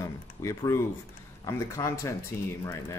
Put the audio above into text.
We approve. I'm the content team right now.